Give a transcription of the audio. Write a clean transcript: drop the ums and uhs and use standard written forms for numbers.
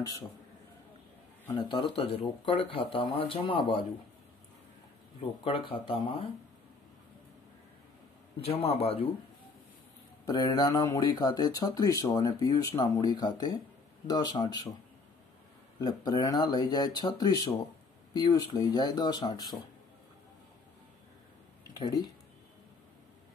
800. અને તરત જ રોકડ ખાતામાં જમા બાજુ, રોકડ ખાતામાં જમા બાજુ પ્રેરણાના મૂડી ખાતે 3600 અને પિયુષના મૂડી ખાતે 10,800. એટલે પ્રેરણા લઈ જાય 3600, પિયુષ લઈ જાય 10,800. રેડી?